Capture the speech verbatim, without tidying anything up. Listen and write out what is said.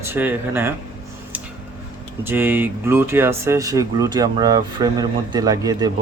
হচ্ছে এখানে যেই গ্লুটি আছে সেই গ্লুটি আমরা ফ্রেমের মধ্যে লাগিয়ে দেব।